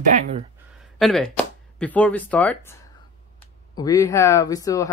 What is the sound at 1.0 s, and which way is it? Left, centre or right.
Speech, centre.